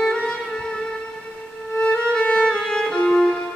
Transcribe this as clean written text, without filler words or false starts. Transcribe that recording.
(no speech)